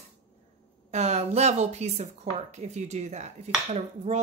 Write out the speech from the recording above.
level piece of cork if you do that. If you kind of roll